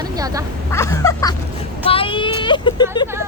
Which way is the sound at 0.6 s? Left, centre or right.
Centre.